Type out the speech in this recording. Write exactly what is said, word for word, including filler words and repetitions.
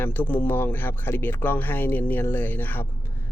ทุกมุมมองนะครับ calibrate กล้องให้เนียนๆเลยนะครับ